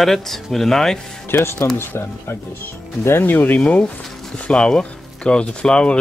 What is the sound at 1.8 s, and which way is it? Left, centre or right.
Speech, left.